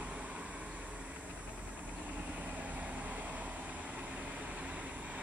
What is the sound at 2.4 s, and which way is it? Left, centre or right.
Vehicle, right.